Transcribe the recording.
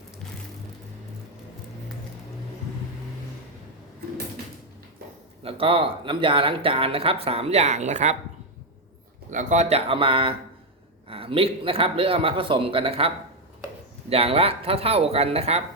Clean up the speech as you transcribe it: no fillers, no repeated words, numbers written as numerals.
แล้วก็น้ำยาล้างจานนะครับ3อย่างนะครับ แล้วก็จะเอามา มิกนะครับ หรือเอามาผสมกันนะครับ อย่างละเท่าๆกันนะครับ